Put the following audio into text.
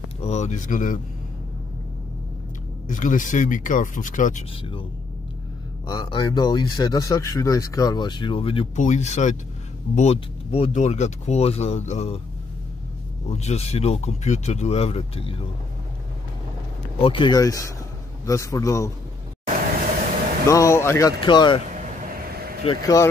And it's gonna save me car from scratches, you know. I'm now inside. That's actually a nice car wash, you know. When you pull inside, both door got closed and on just, you know, computer do everything, you know. Okay guys, that's for now. Now I got car. The car.